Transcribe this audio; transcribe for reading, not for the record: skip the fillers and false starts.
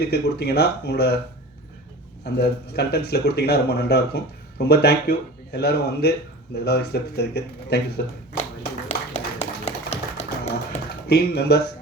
கொடுத்தீங்கன்னா, உங்களோட அந்த கண்டென்ட்ஸில் கொடுத்தீங்கன்னா ரொம்ப நன்றாக இருக்கும். ரொம்ப thank you எல்லாரும் வந்து இந்த விழாவை சிறப்பித்ததுக்கு. Thank you sir. Team members.